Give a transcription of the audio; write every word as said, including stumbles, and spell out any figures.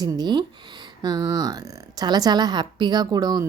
చాలా చాలా హ్యాపీగా కూడా ఉంది.